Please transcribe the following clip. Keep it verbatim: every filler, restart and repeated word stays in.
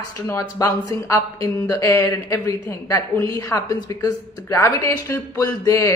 Astronauts bouncing up in the air and everything. That only happens because the gravitational pull there.